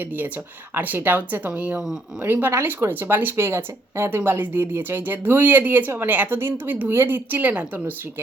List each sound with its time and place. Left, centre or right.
0.7 s speech: right